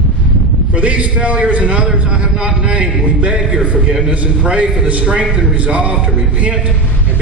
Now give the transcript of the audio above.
For these failures and others I have not named, we beg your forgiveness and pray for the strength and resolve to repent and